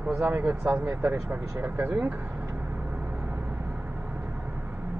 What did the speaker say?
Hozzá még 500 méter és meg is érkezünk.